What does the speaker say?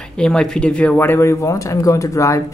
MIPDF, whatever you want. I'm going to drive.